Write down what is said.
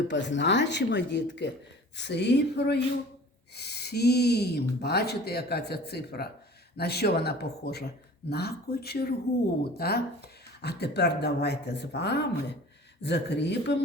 Позначимо, дітки, цифрою 7. Бачите, яка ця цифра? На що вона похожа? На кочергу, так? А тепер давайте з вами закріпимо.